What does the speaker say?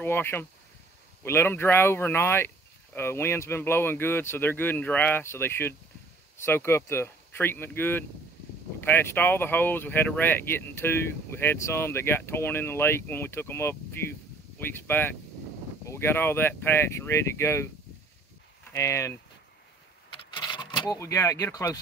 Wash them. We let them dry overnight. Wind's been blowing good, so they're good and dry, so they should soak up the treatment good. We patched all the holes. We had a rat getting two. We had some that got torn in the lake when we took them up a few weeks back. But we got all that patched and ready to go. And what we got, get a close